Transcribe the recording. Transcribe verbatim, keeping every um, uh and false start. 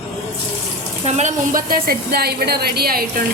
നമ്മളെ മുമ്പത്തെ സെറ്റ് ദാ ഇവിടെ റെഡി ആയിട്ടുണ്ട്.